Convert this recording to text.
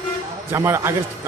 যে আমার আগের।